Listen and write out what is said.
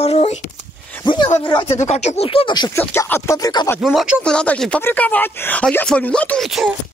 Вы не выбирайте, на каких условиях, чтобы все-таки отфабриковать. Мы мочонку надо фабриковать, а я свалю на Турцию.